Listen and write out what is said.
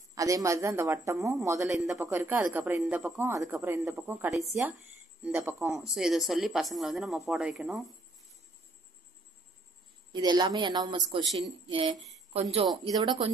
அதே மாதிரி தான் இந்த வட்டமும் முதல்ல இந்த பக்கம் இருக்குது, அதுக்கப்புறம் இந்த பக்கம், அதுக்கப்புறம் இந்த பக்கம், கடைசியாக இந்த பக்கம். ஸோ இதை சொல்லி பசங்களை வந்து நம்ம போட வைக்கணும். இது எல்லாமே என்எம்எஸ் கொஷின். கொஞ்சம் இதை விட கொஞ்சம்.